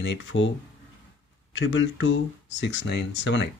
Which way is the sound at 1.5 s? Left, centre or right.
Left.